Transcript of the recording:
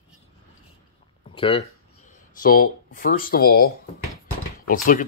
Okay, so first of all, let's look at